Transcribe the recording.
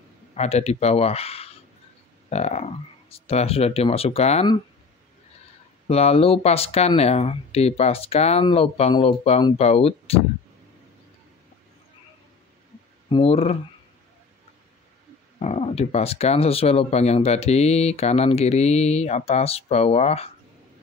ada di bawah. Nah, setelah sudah dimasukkan, lalu paskan ya, dipaskan lubang-lubang baut mur. Nah, dipaskan sesuai lubang yang tadi, kanan, kiri, atas, bawah.